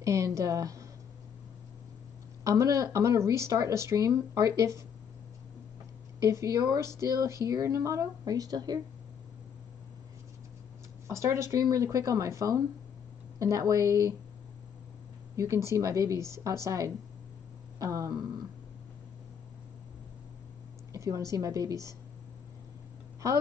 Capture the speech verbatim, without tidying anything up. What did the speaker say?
And uh, I'm gonna I'm gonna restart a stream. Or if if you're still here, Namato, are you still here? I'll start a stream really quick on my phone, and that way you can see my babies outside. Um, if you wanna see my babies. How